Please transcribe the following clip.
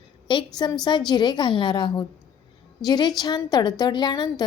1 चमचा जिरे घालणार आहोत. जिरे छान तडतडल्यानंतर.